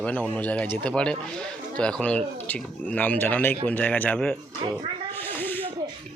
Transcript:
না, অন্য জায়গায় যেতে পারে। তো এখনও ঠিক নাম জানা নেই কোন জায়গায় যাবে। তো।